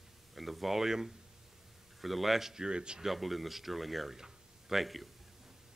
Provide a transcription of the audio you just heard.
And the volume for the last year, it's doubled in the Sterling area. Thank you.